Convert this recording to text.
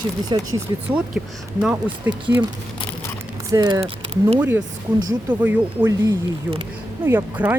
66% на ось такі, це норі з кунжутовою олією. Ну, як.